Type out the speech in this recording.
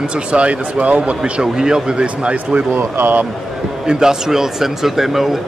Sensor side as well, what we show here with this nice little industrial sensor demo.